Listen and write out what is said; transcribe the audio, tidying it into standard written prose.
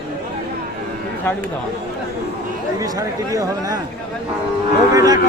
TV ছাড়বি তখন। TV সাড়ে টিভিও হবে না।